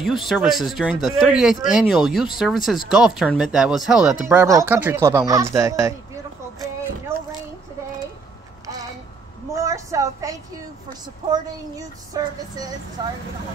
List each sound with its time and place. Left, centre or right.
0.0 s speech: centre
9.5 s a sound: centre
10.9 s speech: centre